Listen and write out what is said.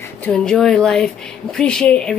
To enjoy life, appreciate every.